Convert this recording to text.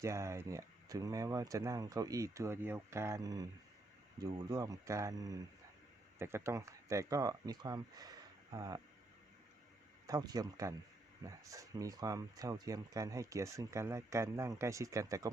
ยายเนี่ยถึงแม้ว่าจะนั่งเก้าอี้ตัวเดียวกัน อยู่ร่วมกัน แต่ก็มีความ เท่าเทียมกันนะมีความเท่าเทียมกันให้เกียรติซึ่งกันและกันนั่งใกล้ชิดกันแต่ก็